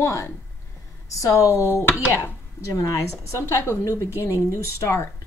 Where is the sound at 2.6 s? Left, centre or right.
Left.